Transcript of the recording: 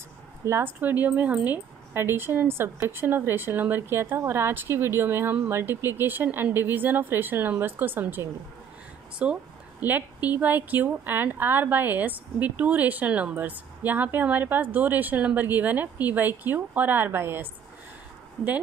Last video में हमने addition and subtraction of rational number किया था और आज की वीडियो में हम multiplication and division of rational numbers को समझेंगे। So let p by q and r by s be two rational numbers. यहाँ पे हमारे पास दो rational number given है, p by Q और r by s. Then